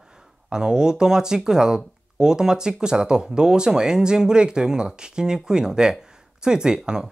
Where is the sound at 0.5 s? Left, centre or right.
Centre.